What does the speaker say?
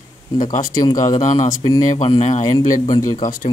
இந்த காஸ்டியூம்காக தான் நான் ஸ்பின்னே பண்ணேன். Iron plate bundle costume.